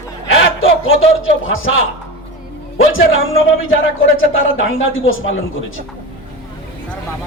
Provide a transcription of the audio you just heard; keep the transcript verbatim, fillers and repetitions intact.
এত কদর্য ভাষা। বলছে রামনবমী যারা করেছে তারা দাঙ্গা দিবস পালন করেছে।